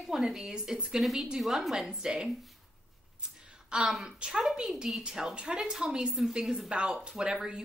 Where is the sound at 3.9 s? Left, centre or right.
Centre.